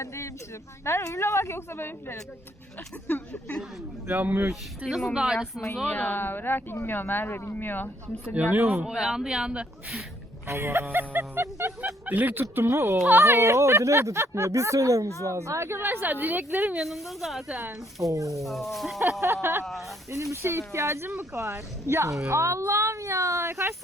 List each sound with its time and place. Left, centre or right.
0.0 s a woman's voice: left
4.0 s a woman's voice: right
4.9 s speech: centre
5.1 s a woman's voice: centre
5.9 s speech: left
8.3 s speech: right
8.5 s a woman's voice: right
8.8 s a woman's voice: centre
10.4 s a woman's voice: right
16.8 s speech: centre
18.0 s speech: right
18.4 s speech: centre
19.2 s speech: right